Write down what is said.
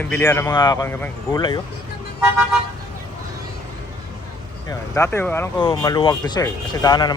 Bilihan ng mga gulay, oh. Yan. Dati alam ko maluwag to siya eh. Kasi daanan ng